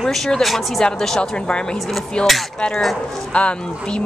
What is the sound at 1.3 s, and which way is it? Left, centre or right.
Speech, centre.